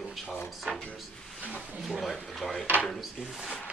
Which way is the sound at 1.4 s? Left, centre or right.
Left.